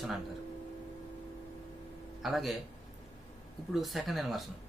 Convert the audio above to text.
అంటారు. అలాగే ఇప్పుడు సెకండ్ ఇన్వర్షన్.